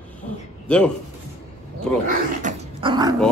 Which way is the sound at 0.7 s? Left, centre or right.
Centre.